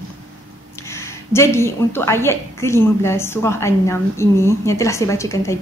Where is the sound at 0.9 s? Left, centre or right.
Centre.